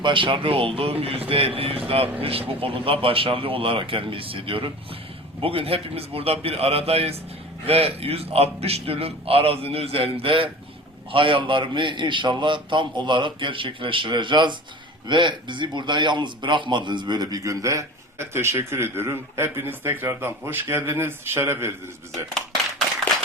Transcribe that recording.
Başarılı oldum. %50, %60 bu konuda başarılı olarak kendimi hissediyorum. Bugün hepimiz burada bir aradayız ve 160 dönüm arazinin üzerinde hayallerimi inşallah tam olarak gerçekleştireceğiz. Ve bizi burada yalnız bırakmadınız böyle bir günde. Teşekkür ediyorum. Hepiniz tekrardan hoş geldiniz, şeref verdiniz bize.